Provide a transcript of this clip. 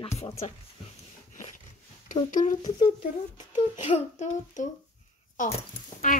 Na foce. Tu, tu, tu, tu, tu, tu, tu, tu, tu. O, a.